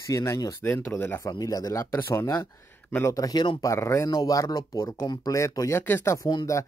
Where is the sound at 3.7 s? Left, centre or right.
Left.